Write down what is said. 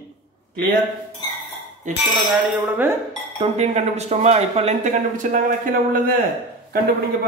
Clear? எக்ஸோட value எவ்வளவு? 20ன்னு கண்டுபிடிச்சிட்டோமா? இப்போ லென்த்து கண்டுபிடிச்சிடலாங்களா? கீழே உள்ளது கண்டுபிடிங்க.